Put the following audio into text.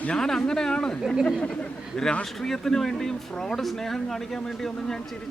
ഞാൻ അങ്ങനെയാണ്. രാഷ്ട്രീയത്തിന് വേണ്ടിയും ഫ്രോഡ് സ്നേഹം കാണിക്കാൻ വേണ്ടിയൊന്നും ഞാൻ.